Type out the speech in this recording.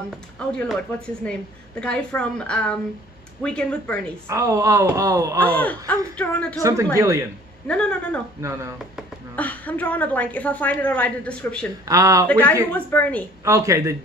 Oh dear Lord, what's his name? The guy from Weekend with Bernie's. Oh. I'm drawing a total blank. Something Gillian. No. No. I'm drawing a blank. If I find it, I'll write a description. The guy who was Bernie. Okay, the